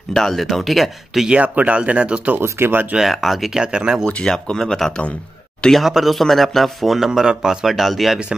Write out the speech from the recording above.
डाल देता हूँ, ठीक है। तो ये आपको डाल देना है दोस्तों। उसके बाद जो है आगे क्या करना है वो चीज़ आपको मैं बताता हूँ। तो यहाँ पर दोस्तों मैंने अपना फ़ोन नंबर और पासवर्ड डाल दिया। अब इसे